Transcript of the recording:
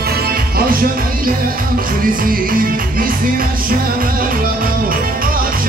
Alşan ile Anklizim, misli.